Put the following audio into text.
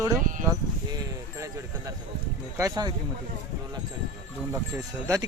एवढे लाल? हे तळ्याची कंदार. बरं, काय सांगितली किंमत त्याची? 2,40,000. 2,40,000. दाती?